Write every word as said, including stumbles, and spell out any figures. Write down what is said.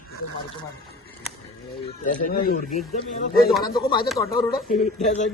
त्यासाठी जोर घेत जा. ए, जोरात नको माझ्या तोंडावर उडत. त्यासाठी.